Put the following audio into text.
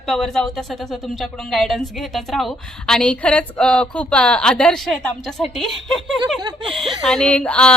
टप्प्यावर जाऊ तसं तसं तुमच्याकडून गायडन्स घेतच राहू आणि खरंच खूप आदर्श आहेत आमच्यासाठी आणि.